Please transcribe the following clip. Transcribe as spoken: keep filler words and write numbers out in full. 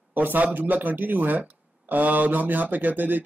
और साथ में जुमला कंटिन्यू है। और हम यहाँ पे कहते हैं।